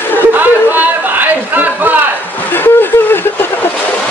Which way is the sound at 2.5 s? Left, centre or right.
Left.